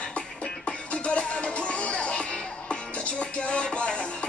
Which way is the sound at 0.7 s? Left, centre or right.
Left.